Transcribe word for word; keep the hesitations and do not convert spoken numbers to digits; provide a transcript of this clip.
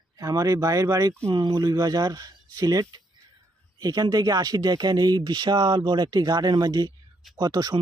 আমার এই ভাইয়ের বাড়ি মৌলভীবাজার সিলেট। এখান থেকে আসি দেখেন এই বিশাল বড় একটি গার্ডেন মধ্যে কত সুন্দর।